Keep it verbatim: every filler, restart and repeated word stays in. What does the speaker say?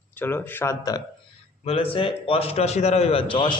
চলো সাত দাগ বলেছে অষ্টআশি দ্বারা বিভাজ্য।